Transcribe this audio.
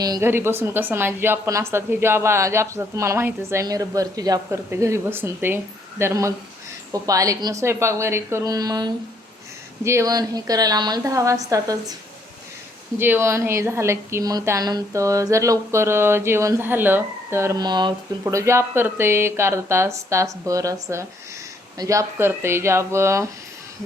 घरी बसून कसं माझे जॉब पण असतात. हे जॉबचं तुम्हाला माहीतच आहे, मी रब्बरची जॉब करते घरी बसून ते. तर मग पप्पा आले की मग स्वयंपाक वगैरे करून मग जेवण हे करायला आम्हाला 10 वाजतातच. जेवण हे झालं की मग त्यानंतर जर लवकर जेवण झालं तर मग तिथून पुढं जॉब करते, एक अर्धा तास, तासभर असं जॉब करते. जॉब.